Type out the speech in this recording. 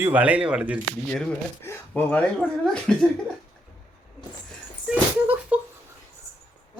வளையலே உடஞ்சிருச்சு. நீ எருமை, உன் வளையல் உடையலாம் கடிச்சிருக்கிற.